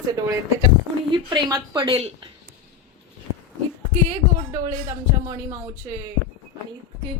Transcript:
डोळे, त्याच्या कुणीही प्रेमात पडेल. इतके गोड डोळे आहेत आमच्या मणिमाऊचे आणि इतके.